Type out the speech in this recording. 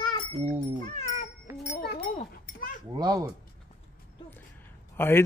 U lavor. Ajde.